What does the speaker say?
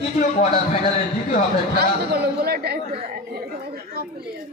তৃতীয় কোয়ার্টার ফাইনালের দ্বিতীয় হাফের খেলা।